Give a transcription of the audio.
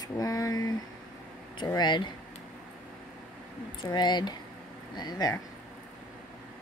One, it's red. It's red. There.